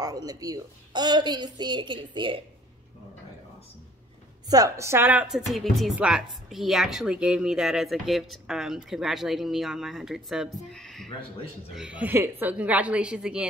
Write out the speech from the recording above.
All in the view. Oh, can you see it? Can you see it? All right, awesome. So shout out to TBT Slots. He actually gave me that as a gift, congratulating me on my 100 subs. Congratulations, everybody. So congratulations again.